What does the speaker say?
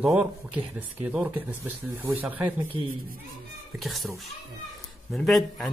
وكيحبس، كيدور وكيحبس باش الحوايج تاع الخيط ما كيخسروش. من بعد.